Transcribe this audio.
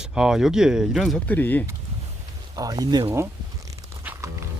아, 여기에 이런 석들이 있네요.